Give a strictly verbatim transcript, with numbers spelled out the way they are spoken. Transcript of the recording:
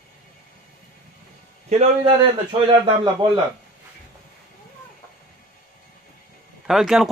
Kelaveringlar endi, choylar damlab bolalar. Tarelkani.